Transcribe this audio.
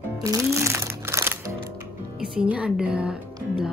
Ini isinya ada.